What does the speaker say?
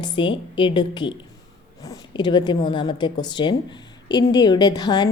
C Idukki. 23-ാമത്തെ question, ഇന്ത്യയുടെ ധാന്യ